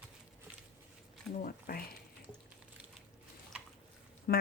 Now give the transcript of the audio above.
นวดไป